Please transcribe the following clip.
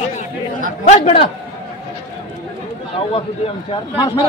এই বেটা।